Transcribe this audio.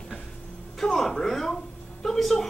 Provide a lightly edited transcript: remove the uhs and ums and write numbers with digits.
Come on, Bruno. Don't be so